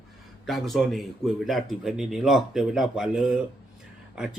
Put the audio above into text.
တၢ်ကစီၣ်န့ၣ် ကွဲးဝဲဒၣ်တုၤဖဲန့ၣ်န့ၣ်လီၤ. တဲဝဲဒၣ်ပှၤလၢ အစ